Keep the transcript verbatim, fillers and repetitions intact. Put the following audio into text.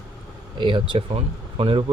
এই হচ্ছে ফোন। ফোনের উপর।